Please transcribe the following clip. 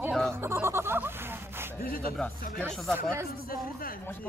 Ja. Dobra, pierwszy zapach.